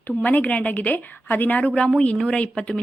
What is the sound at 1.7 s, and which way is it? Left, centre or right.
Speech, centre.